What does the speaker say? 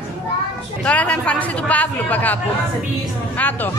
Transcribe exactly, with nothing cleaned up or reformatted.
Τώρα θα εμφανιστεί του Παύλου πα κάπου. Να το.